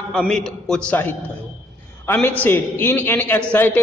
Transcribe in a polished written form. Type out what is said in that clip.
Amit ઉત્સાહિત થયો. Amit said in an excited.